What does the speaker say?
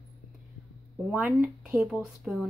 1 tablespoon